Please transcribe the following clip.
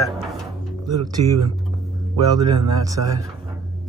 Little tube and welded in that side.